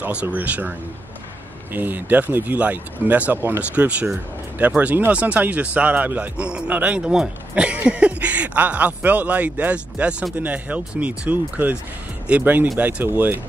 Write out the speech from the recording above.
Also reassuring. And definitely if you like mess up on the scripture, that person, you know, sometimes you just side eye be like, no, that ain't the one. I felt like that's something that helps me too, because it brings me back to what